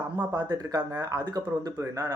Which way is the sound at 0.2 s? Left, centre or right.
Right.